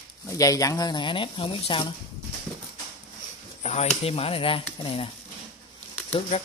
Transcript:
Nó dày dặn hơn thằng Anet, không biết sao nữa. Rồi khi mở này ra, cái này nè, thước rất.